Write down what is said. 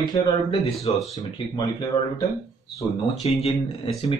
Molecular orbital, this is also symmetric molecular orbital, so no change in symmetry.